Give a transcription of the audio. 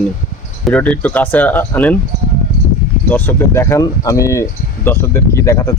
ভিডিওটি একটু কাছে আনেন, দর্শকদের দেখান। আমি দর্শকদের কি দেখাতে।